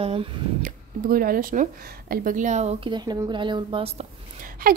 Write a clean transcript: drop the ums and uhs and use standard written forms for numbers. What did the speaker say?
بيقولوا عليه شنو؟ البقلاوة وكده، احنا بنقول عليه الباسطة. حاجة.